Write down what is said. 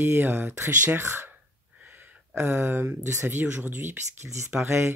Très cher de sa vie aujourd'hui, puisqu'il disparaît.